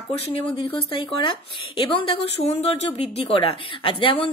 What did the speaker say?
আকর্ষণীয় এবং দীর্ঘস্থায়ী করা এবং দেখো সৌন্দর্য বৃদ্ধি করা। আর যেমন